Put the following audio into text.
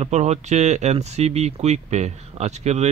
তারপর হচ্ছে NCB quick pay, আজকের রেট।